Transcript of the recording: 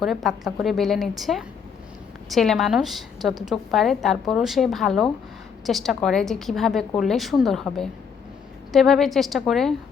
করে পাতলা করে বেলে নিচ্ছে। ছেলে মানুষ যতটুকু পারে, তারপরও সে ভালো চেষ্টা করে যে কিভাবে করলে সুন্দর হবে। তো এভাবে চেষ্টা করে।